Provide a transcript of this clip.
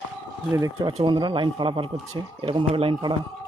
যে দেখতে পাচ্ছ বন্ধুরা, লাইন পারাপার করছে, এরকমভাবে লাইন পাড়া।